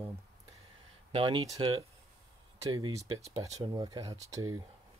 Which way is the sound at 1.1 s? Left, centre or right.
Centre.